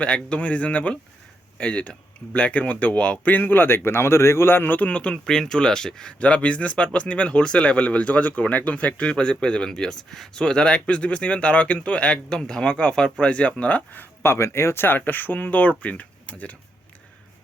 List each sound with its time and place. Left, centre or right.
0.0 s speech: left
4.9 s speech: left
5.1 s speech: centre
6.1 s speech: left
14.2 s speech: left
14.8 s speech: left